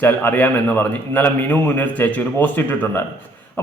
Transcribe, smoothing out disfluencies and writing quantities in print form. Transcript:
അറിയാമെന്ന് പറഞ്ഞ് ഇന്നലെ മിനു മുനീർ ചേച്ചി ഒരു പോസ്റ്റ് ഇട്ടിട്ടുണ്ടായിരുന്നു.